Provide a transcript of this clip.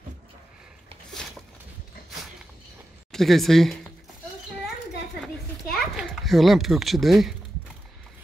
O que que é isso aí? Você lembra dessa bicicleta? Eu lembro, foi eu que te dei.